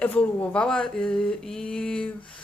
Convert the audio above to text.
Ewoluowała i